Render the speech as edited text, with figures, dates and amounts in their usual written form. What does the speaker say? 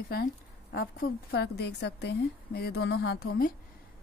Friend, आप खूब फ़र्क देख सकते हैं मेरे दोनों हाथों में।